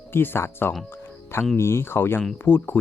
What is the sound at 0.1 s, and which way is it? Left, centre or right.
Speech, left.